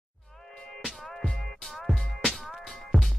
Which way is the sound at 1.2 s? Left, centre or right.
Left.